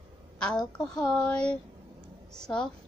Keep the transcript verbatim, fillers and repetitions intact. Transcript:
Alcohol, soft.